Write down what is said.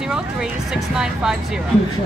03 6950.